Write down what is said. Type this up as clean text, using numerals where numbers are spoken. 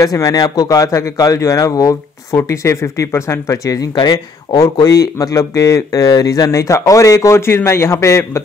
जैसे मैंने आपको कहा था कि कल जो है ना वो 40 से 50% परचेजिंग करें और कोई मतलब के रीज़न नहीं था। और एक और चीज़ मैं यहाँ पे।